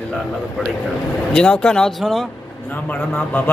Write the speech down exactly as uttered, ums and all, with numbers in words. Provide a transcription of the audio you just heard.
अल्लाह का बड़ा ही करम। जनाब का नाम सुनो। जनाब, हमारा नाम बाबा।